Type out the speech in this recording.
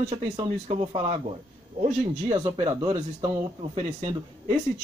Atenção nisso que eu vou falar agora. Hoje em dia as operadoras estão oferecendo esse